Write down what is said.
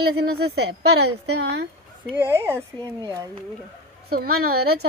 Si no se separa de usted, ¿va? Sí, ella sí me ayuda. Su mano derecha.